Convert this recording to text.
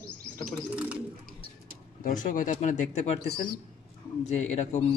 দর্শক, হয়তো আপনারা দেখতে পারতেছেন যে এরকম।